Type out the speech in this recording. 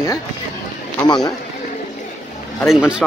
ஆமாங்க, அரேஞ்ச்மெண்ட்ஸ்லாம்.